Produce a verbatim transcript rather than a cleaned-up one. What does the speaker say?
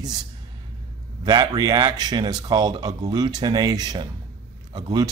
That reaction is called agglutination. Agglutination.